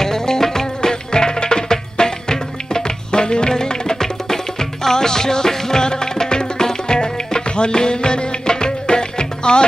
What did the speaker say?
Halime'nin aşıklar, Halime'nin.